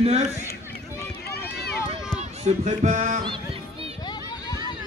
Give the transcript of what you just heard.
9 se prépare.